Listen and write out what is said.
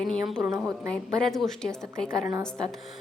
नियम पूर्ण होत नाहीत, बऱ्याच गोष्टी असतात, काही कारणं असतात.